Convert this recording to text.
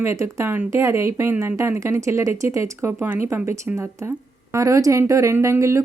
వెతుకుతా ఉంటే అది అయిపోయిందంట, అందుకని చిల్లరిచ్చి తెచ్చుకోపో అని పంపించింది అత్త. ఆ రోజు ఏంటో రెండు అంగిళ్ళు.